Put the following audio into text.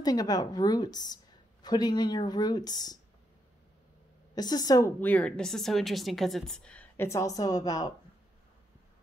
About roots, putting in your roots. This is so weird. This is so interesting because it's also about